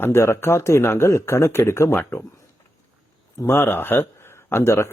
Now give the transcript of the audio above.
அந்த ரக்காத்தை நாங்கள் கணக்கெடுக்க மாட்டோம். மாறாக அந்த